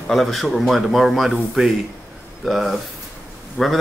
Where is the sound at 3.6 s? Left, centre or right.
Centre.